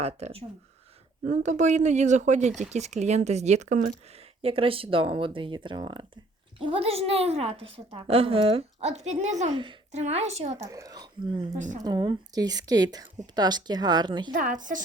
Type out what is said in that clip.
Чому? Ну, то бо іноді заходять якісь клієнти з дітками. Я краще вдома буду її тримати. І будеш з нею гратися отак. Ага. От під низом тримаєш і отак. Ось так. О, який скейт у пташки гарний. Да, це ж.